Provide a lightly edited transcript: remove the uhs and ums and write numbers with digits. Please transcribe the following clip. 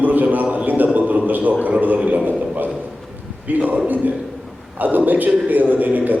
ಇಬ್ಬರು ಜನ ಅಲ್ಲಿಂದ ಬಂದರು ತಕ್ಷಣ ನಾವು ಕನ್ನಡದವ್ರು ಇಲ್ಲ ಅನ್ನೋ ತಪ್ಪಾಗುತ್ತೆ. We'll all ಇದೆ. ಅದು ಮೆಚುರಿಟಿ ಅನ್ನೋದು ಏನಕ್ಕೆ?